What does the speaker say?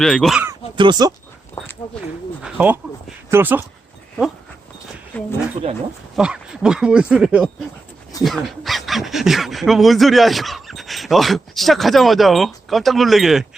야, 이거 들었어? 어? 들었어? 뭔 소리 아니야? 뭔 소리예요? 이거 뭔 소리야 이거? 시작하자마자 깜짝 놀래게.